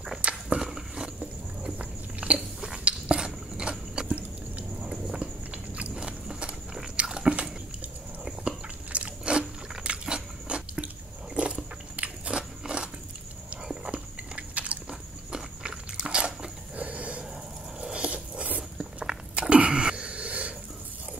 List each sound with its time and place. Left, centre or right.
0.2 s walk: right
0.7 s a sound: centre
1.8 s biting: right
4.8 s a sound: centre
5.2 s biting: right
8.9 s biting: right
13.9 s biting: right
16.7 s a sound: right
17.7 s biting: centre
19.5 s throat clearing: right